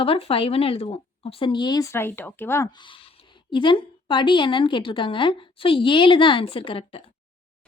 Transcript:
Power 5ன்னு எழுதுவோம். Option A is right. ஓகேவா? இதன் படி என்னன்னு கேட்டிருக்காங்க. ஸோ 7 தான் ஆன்சர் கரெக்டு.